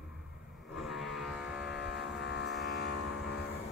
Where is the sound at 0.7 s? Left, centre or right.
Centre.